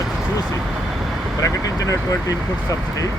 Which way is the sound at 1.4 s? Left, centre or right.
Left.